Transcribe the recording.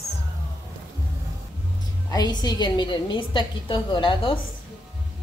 Ahí siguen, miren, mis taquitos dorados.